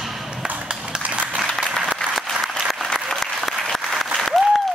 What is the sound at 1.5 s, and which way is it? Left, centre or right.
Applause, centre.